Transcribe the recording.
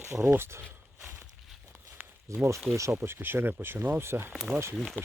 Рост зморшкової шапочки ще не починався, значить, він.